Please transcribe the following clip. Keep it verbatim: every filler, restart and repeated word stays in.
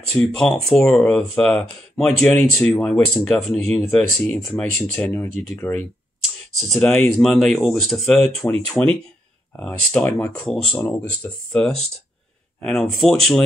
To part four of uh, my journey to my Western Governors University Information Technology degree. So today is Monday, August the third, twenty twenty. Uh, I started my course on August the first, and unfortunately,